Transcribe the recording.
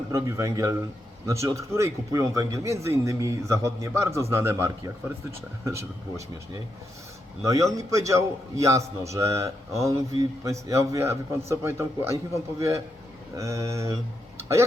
Robi węgiel, znaczy od której kupują węgiel między innymi zachodnie, bardzo znane marki akwarystyczne, żeby było śmieszniej. No i on mi powiedział jasno, że on mówi, ja mówię, a wie pan co, panie Tomku, a niech mi pan powie, a jak